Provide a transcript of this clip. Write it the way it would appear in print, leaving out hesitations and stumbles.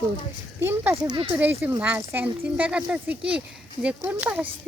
তিন পাশে পুকুর হয়েছে মাছ। এখন চিন্তা করতেছি কি যে কোন পাশ।